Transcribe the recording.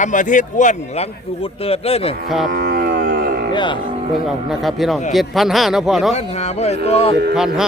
3 อาทิตย์อ้วนหลังปูดเติดเลยเนี่ย ครับ เนี่ย เบิ่งเอานะครับพี่น้อง7,500นะพ่อเนาะ 7,500บ่ไอ้ตัว 7,500